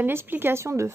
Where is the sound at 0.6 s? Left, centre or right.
Right.